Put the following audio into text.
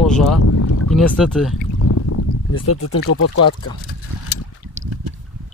Morza i niestety tylko podkładka.